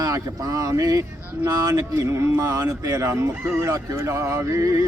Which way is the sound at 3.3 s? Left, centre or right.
Right.